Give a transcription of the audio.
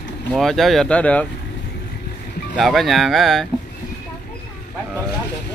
Mua cháo vịt đó được. Chào cả nhà cái.